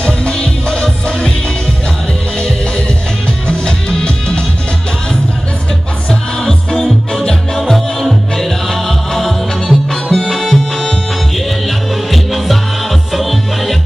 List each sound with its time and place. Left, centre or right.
0.0 s music: left
0.8 s music: centre
3.4 s music: left
6.0 s music: centre